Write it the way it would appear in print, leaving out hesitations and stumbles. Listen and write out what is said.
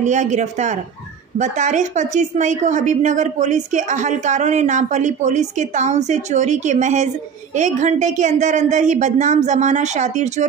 लिया गिरफ्तार। बतारीख 25 मई को हबीबनगर पुलिस के अहलकारों ने नामपल्ली पुलिस के ताउन से चोरी के महज एक घंटे के अंदर अंदर ही बदनाम ज़माना शातिर चोर।